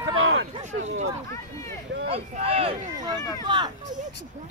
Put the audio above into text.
Come on!